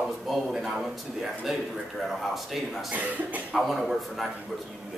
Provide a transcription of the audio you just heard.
I was bold and I went to the athletic director at Ohio State and I said, I want to work for Nike. What can you do to